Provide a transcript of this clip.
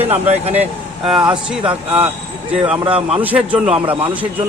আমরা এখানে আসছি যে আমরা মানুষের জন্য।